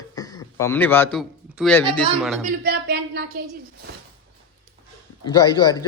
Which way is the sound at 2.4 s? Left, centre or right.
Right.